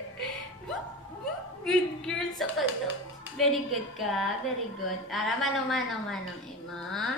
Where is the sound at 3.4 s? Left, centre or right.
Centre.